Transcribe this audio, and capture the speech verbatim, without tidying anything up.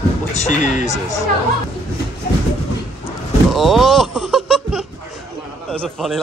Oh, Jesus. Oh! That's a funny.